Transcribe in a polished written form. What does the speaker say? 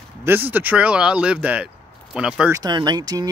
This is the trailer I lived at when I first turned 19